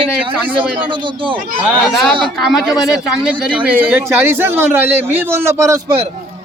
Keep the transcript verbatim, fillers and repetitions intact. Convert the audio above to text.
चांगले बैल. म्हणत होतो. दादा, पण कामाचे बैल आहे, चांगले गरीब आहे. ते चाळीसच म्हणून राहिले, मी बोललो परस्पर.